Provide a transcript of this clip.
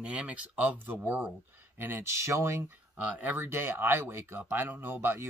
Dynamics of the world. And it's showing every day I wake up. I don't know about you.